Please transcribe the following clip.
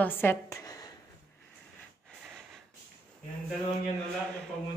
Closet. Yan, dalawang yan wala. Yung.